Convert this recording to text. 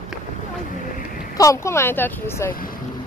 Come and enter to the side.